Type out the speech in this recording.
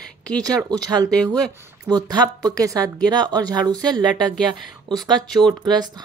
कीचड़ उछालते हुए वो धप के साथ गिरा और झाड़ू से लटक गया। उसका चोटग्रस्त।